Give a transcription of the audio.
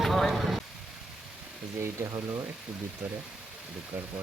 এই যে এইটা হলো একটু ভিতরে ঢোকার পর।